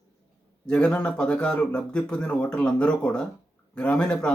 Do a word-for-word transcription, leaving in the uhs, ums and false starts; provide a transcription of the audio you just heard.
జగనన్న పథకాలు లబ్ధి పొందిన ఓటర్లందరూ కూడా గ్రామీణ ప్రాంతాల.